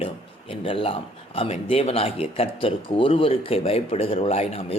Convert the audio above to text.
என்றெல்லாம், ஆமென், தேவனாகிய கர்த்தருக்கு ஒருவருக்கு பயப்படுகிறவர்களாய் நாம்.